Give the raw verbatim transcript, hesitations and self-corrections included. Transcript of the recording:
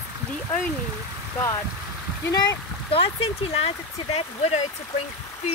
The only God. You know, God sent Elijah to that widow to bring food.